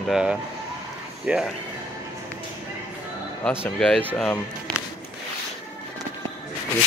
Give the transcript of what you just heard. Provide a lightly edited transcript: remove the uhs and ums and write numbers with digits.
Yeah, awesome, guys. This